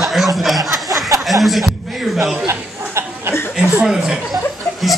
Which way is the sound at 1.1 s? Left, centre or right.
Right.